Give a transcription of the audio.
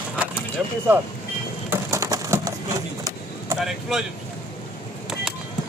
Empty sir. Sir, explosion.